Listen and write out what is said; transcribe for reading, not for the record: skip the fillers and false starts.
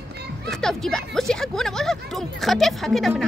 اخطف دي بقى. بصي يا حاج وأنا بقولها تقوم خاطفها كده من.